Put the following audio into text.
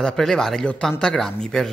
Vado a prelevare gli 80 grammi per